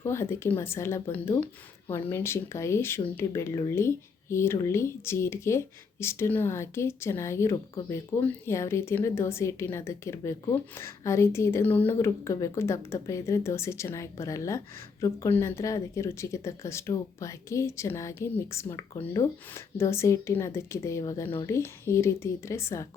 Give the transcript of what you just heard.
ಅದಕ್ಕೆ ಮಸಾಲ ಬಂದು ಒಣಮೆಣ್ಸಿನ್ಕಾಯಿ, ಶುಂಠಿ, ಬೆಳ್ಳುಳ್ಳಿ, ಈರುಳ್ಳಿ, ಜೀರಿಗೆ ಇಷ್ಟನ್ನು ಹಾಕಿ ಚೆನ್ನಾಗಿ ರುಬ್ಕೋಬೇಕು. ಯಾವ ರೀತಿ ಅಂದರೆ ದೋಸೆ ಹಿಟ್ಟಿನ ಅದಕ್ಕಿರಬೇಕು ಆ ರೀತಿ ಇದೆ ನುಣ್ಣಗೆ ರುಬ್ಕೋಬೇಕು. ದಪ್ಪ ದಪ್ಪ ಇದ್ದರೆ ದೋಸೆ ಚೆನ್ನಾಗಿ ಬರಲ್ಲ. ರುಬ್ಕೊಂಡ ನಂತರ ಅದಕ್ಕೆ ರುಚಿಗೆ ತಕ್ಕಷ್ಟು ಉಪ್ಪು ಹಾಕಿ ಚೆನ್ನಾಗಿ ಮಿಕ್ಸ್ ಮಾಡಿಕೊಂಡು ದೋಸೆ ಹಿಟ್ಟಿನ ಅದಕ್ಕಿದೆ ಇವಾಗ ನೋಡಿ, ಈ ರೀತಿ ಇದ್ದರೆ ಸಾಕು.